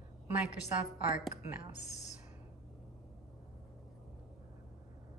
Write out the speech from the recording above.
Microsoft Arc mouse.